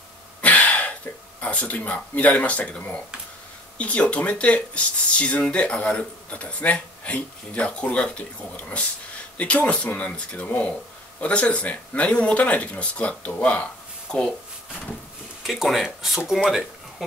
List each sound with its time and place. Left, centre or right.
0.4 s cough: left
1.4 s speech: centre
15.4 s speech: centre